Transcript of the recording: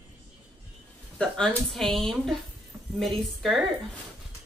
The Untamed midi skirt.